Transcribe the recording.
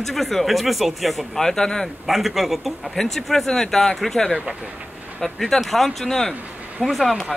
벤치프레스. 벤치프레스 어떻게 할 건데? 아, 일단은 만들 거야 그것도? 아, 벤치프레스는 일단 그렇게 해야 될 것 같아. 일단 다음 주는 보물상 한번 가야.